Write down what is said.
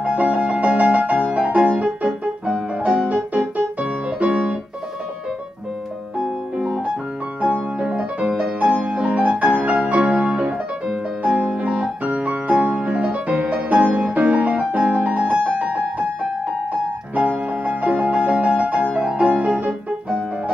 (no speech)